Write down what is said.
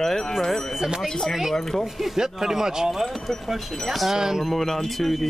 Right. The monsters handle everything. Cool. Yep, pretty much. I have a quick question. So we're moving on to the